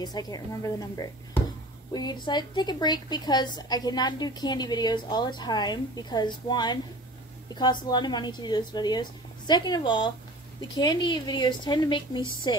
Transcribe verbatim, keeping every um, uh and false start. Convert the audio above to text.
I can't remember the number. We decided to take a break because I cannot do candy videos all the time because, one, it costs a lot of money to do those videos. Second of all, the candy videos tend to make me sick.